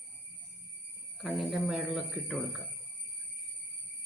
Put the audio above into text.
കണ്ണിന്റെ മേളിലൊക്കെ ഇട്ട് കൊടുക്കുക.